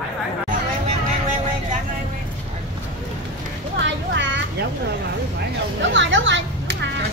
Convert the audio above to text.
Đúng rồi, Vũ Hà. Giống rồi mà không phải không. Đúng rồi, đúng rồi.